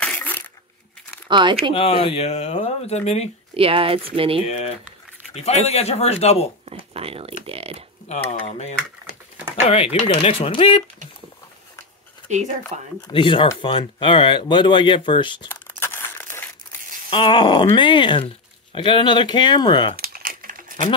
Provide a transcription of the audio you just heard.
Oh, I think. Oh, yeah. Oh, is that Mini? Yeah, it's Mini. Yeah. You finally got your first double. I finally did. Oh, man. All right, here we go. Next one. Beep. These are fun. These are fun. All right, what do I get first? Oh, man. I got another camera. I'm not